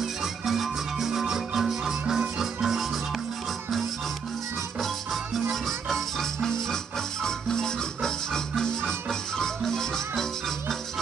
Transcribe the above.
(no speech)